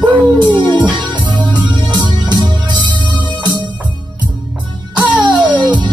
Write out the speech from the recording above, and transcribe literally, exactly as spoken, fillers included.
Woo! Oh!